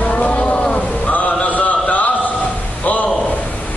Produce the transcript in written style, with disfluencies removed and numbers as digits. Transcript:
Nasa taas? Oh.